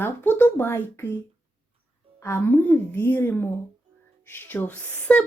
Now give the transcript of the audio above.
Вподобайки. А ми віримо, що все.